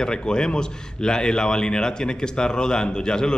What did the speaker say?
Recogemos, la balinera tiene que estar rodando. Ya se los